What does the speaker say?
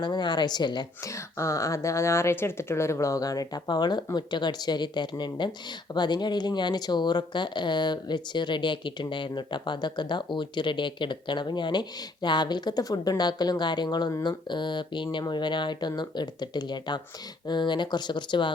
ഞായറാഴ്ചയല്ലേ, അത് ഞായറാഴ്ച എടുത്തിട്ടുള്ളൊരു വ്ളോഗാണ് കേട്ടോ. അപ്പോൾ അവൾ മുറ്റമൊക്കെ അടിച്ചു വാരി തരുന്നുണ്ട്. അപ്പോൾ അതിന്റെ ഇടയിൽ ഞാൻ ചോറൊക്കെ വെച്ച് റെഡിയാക്കിയിട്ടുണ്ടായിരുന്നു കേട്ടോ. അപ്പോൾ അതൊക്കെ ഇതാ ഊറ്റി റെഡിയാക്കി എടുക്കണം. അപ്പോൾ ഞാൻ രാവിലത്തെ ഫുഡ് ഉണ്ടാക്കലും കാര്യങ്ങളൊന്നും പിന്നെ മുഴുവനായിട്ടൊന്നും എടുത്തിട്ടില്ല കേട്ടോ. ഇങ്ങനെ കുറച്ച് കുറച്ച്.